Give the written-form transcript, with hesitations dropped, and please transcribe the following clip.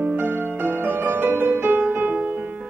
(no speech)